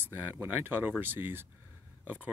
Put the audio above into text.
That when I taught overseas, of course,